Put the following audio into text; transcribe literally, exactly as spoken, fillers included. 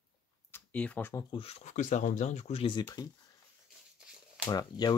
Et franchement, je trouve que ça rend bien, du coup je les ai pris. Voilà, il y a